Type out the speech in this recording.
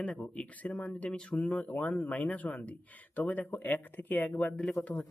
দেখো, এক্সের মান যদি আমি 0 1 -1 দিই, তবে দেখো 1 থেকে 1 বাদ দিলে কত হচ্ছে?